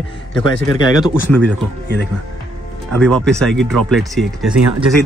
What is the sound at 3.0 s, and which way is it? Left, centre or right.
Speech, centre.